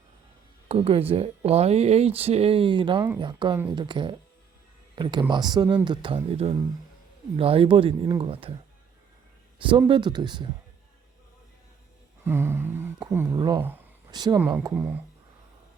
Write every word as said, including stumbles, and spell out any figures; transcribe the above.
그러니까 이제 와이에이치에이랑 약간 이렇게 이렇게 맞서는 듯한 이런 라이벌인 이런 것 같아요. Sunbed도 있어요. 음, 그건 몰라. 시간 많고 뭐.